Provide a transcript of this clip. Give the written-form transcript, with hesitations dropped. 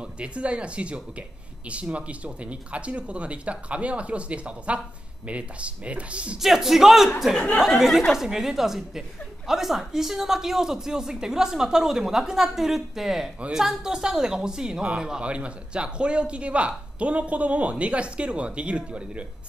絶大な支持を受け、石巻市長選に勝ち抜くことができた亀山博でしたとさ。めでたしめでたし。いや違うって。何めでたしめでたしって。安倍さん、石巻要素強すぎて浦島太郎でもなくなってるって。ちゃんとしたのでが欲しいの俺は。わかりました。じゃあこれを聞けばどの子供も寝かしつけることができるって言われてる。